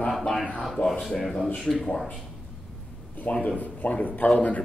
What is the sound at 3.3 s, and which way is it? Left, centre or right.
Speech, left.